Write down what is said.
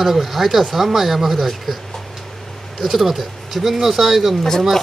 相手は3枚山札を引く。ちょっと待って。自分のサイドの残り枚。